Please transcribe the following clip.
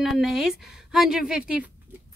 On these, 150.